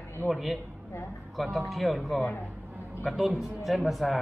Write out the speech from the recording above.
นวดอย่างนี้ ก่อนต้องเที่ยวก่อน กระตุ้นเส้นประสาท